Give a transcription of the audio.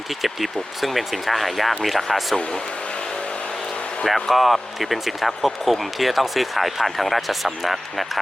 ที่เก็บดีบุกซึ่งเป็นสินค้าหายากมีราคาสูง แล้วก็ถือเป็นสินค้าควบคุมที่จะต้องซื้อขายผ่านทางราชสำนักนะครับ